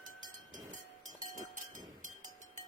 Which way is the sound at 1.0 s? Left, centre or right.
Right.